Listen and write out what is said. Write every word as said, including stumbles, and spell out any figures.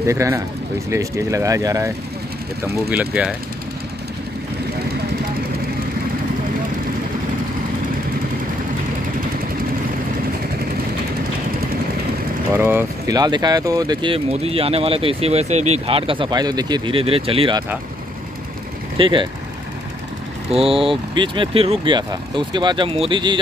देख रहे हैं ना, तो इसलिए स्टेज लगाया जा रहा है। ये तंबू भी लग गया है। और फिलहाल देखा है तो देखिए मोदी जी आने वाले, तो इसी वजह से भी घाट का सफाई तो देखिए धीरे धीरे चल ही रहा था, ठीक है। तो बीच में फिर रुक गया था, तो उसके बाद जब मोदी जी।